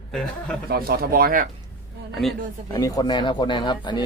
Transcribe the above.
สทบฮะ อันนี้โค้ชแนนครับโค้ชแนนครับอันนี้